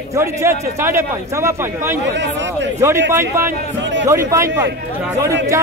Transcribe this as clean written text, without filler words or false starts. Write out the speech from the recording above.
जोड़ी 6 6, 5.5, 5.25, 5 5, जोड़ी 5 5, जोड़ी 5 5, जोड़ी 4।